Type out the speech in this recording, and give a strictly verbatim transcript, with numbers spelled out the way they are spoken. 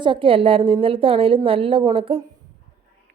ചക്കയല്ലായിരുന്നു ഇന്നലത്തെ ആണെങ്കിലും നല്ല ഉണക്കം.